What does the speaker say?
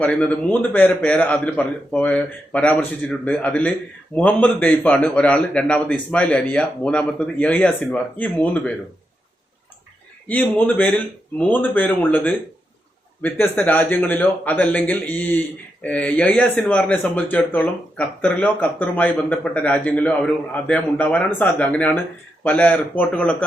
പറയുന്നത് 3 പേരെ പേര് അതിൽ പരാമർശിച്ചിട്ടുണ്ട്. അതിൽ മുഹമ്മദ് ദൈഫാണ് ഒരാൾ, രണ്ടാമത് ഇസ്മായിൽ ഹനിയ, മൂന്നാമത്തത് യഹിയ സിൻവാർ. ഈ 3 പേരും, ഈ 3 പേരിൽ 3 പേരുമുള്ളത് വ്യത്യസ്ത രാജ്യങ്ങളിലോ അതല്ലെങ്കിൽ ഈ യഹിയ സിൻവാറിനെ സംബന്ധിച്ചിടത്തോളം ഖത്തറിലോ ഖത്തറുമായി ബന്ധപ്പെട്ട രാജ്യങ്ങളിലോ അദ്ദേഹം ഉണ്ടാവാനാണ് സാധ്യത. അങ്ങനെയാണ് പല റിപ്പോർട്ടുകളൊക്കെ.